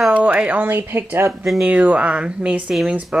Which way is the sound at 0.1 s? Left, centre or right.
Right.